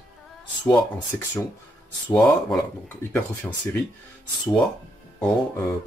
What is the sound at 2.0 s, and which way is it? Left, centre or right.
A man's voice, centre.